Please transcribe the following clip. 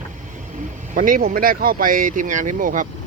วันนี้ผมไม่ได้เข้าไปทีมงานพี่โมครับ